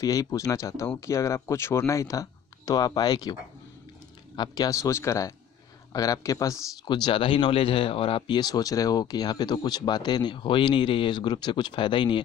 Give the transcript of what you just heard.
यही पूछना चाहता हूँ कि अगर आपको छोड़ना ही था तो आप आए क्यों, आप क्या सोच कर आए? अगर आपके पास कुछ ज़्यादा ही नॉलेज है और आप ये सोच रहे हो कि यहाँ पे तो कुछ बातें हो ही नहीं रही है, इस ग्रुप से कुछ फ़ायदा ही नहीं है।